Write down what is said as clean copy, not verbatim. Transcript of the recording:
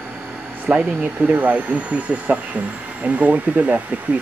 Sliding it to the right increases suction, and going to the left decreases.